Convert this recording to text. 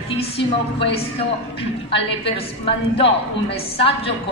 Questo mandò un messaggio.